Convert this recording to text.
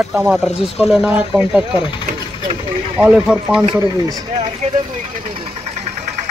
टमाटर जिसको लेना है कांटेक्ट करें, only for 500 rupees.